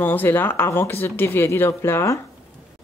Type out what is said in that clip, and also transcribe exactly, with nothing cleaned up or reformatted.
Manger là avant que je dévie dans le plat.